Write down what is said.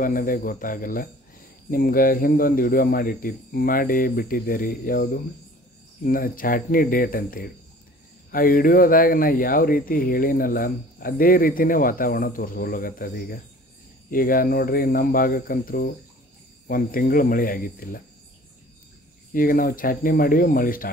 ಅನ್ನೋದೇ ಗೊತ್ತಾಗಲ್ಲ. ನಿಮ್ಗೆ ಹಿಂದೊಂದು ವಿಡಿಯೋ ಮಾಡಿ ಬಿಟ್ಟಿದ್ದೆ ರೀ, ಯಾವುದು ಚಾಟ್ನಿ ಡೇಟ್ ಅಂತೇಳಿ. ಆ ವಿಡಿಯೋದಾಗ ನಾ ಯಾವ ರೀತಿ ಹೇಳಿನಲ್ಲ ಅದೇ ರೀತಿಯೇ ವಾತಾವರಣ ತೋರಿಸ್ಕೊಳಕತ್ತದ. ಈಗ ನೋಡಿರಿ, ನಮ್ಮ ಭಾಗಕ್ಕಂತೂ ಒಂದು ತಿಂಗಳು ಮಳೆ ಆಗಿತ್ತಿಲ್ಲ. ಈಗ ನಾವು ಚಾಟ್ನಿ ಮಾಡೀವಿ, ಮಳೆ ಸ್ಟಾರ್ಟ್.